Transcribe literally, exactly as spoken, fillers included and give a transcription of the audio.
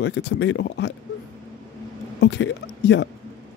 Like a tomato. I, okay, yeah.